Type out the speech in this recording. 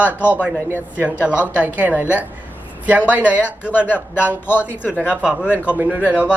ท่อใบไหนเนี่ยเสียงจะเล้าใจแค่ไหนและ เสียงใบไหนอะคือมันแบบดังเพราะที่สุดนะครับฝากเพื่อนๆคอมเมนต์ด้วยนะว่า